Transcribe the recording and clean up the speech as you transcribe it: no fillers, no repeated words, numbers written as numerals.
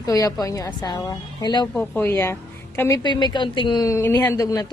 Kuya po inyong asawa. Hello po, kuya. Kami po may kaunting inihandog na.